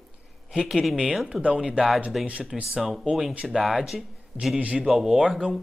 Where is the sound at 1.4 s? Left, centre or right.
Right.